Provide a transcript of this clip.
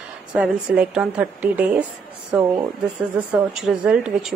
So I will select on 30 days. So this is the search result which you